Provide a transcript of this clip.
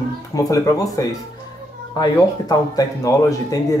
Como eu falei para vocês, a Yorktown Technology tem direito.